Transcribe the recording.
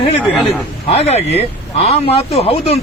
ಹೇಳಿದ್ದೀರಿ. ಹಾಗಾಗಿ ಆ ಮಾತು ಹೌದು.